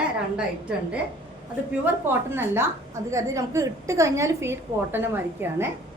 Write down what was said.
രണ്ട് ഐറ്റം ഉണ്ട്. അത് പ്യുവർ കോട്ടൺ അല്ല, അത് നമുക്ക് ഇട്ട് കഴിഞ്ഞാൽ ഫീൽ കോട്ടൺ മാതിരിക്കാണ്.